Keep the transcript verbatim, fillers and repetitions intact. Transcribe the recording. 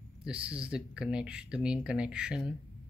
This is the connection, the main connection.